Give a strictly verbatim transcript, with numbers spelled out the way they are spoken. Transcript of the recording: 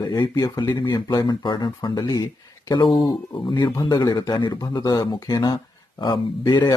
I P F ಅಲ್ಲಿ ನಿಮಗೆ employment provident fund ಅಲ್ಲಿ ಕೆಲವು ನಿರ್ಬಂಧಗಳಿರುತ್ತೆ. ಆ ನಿರ್ಬಂಧದ ಮುಖೇನ ಬೇರೆ.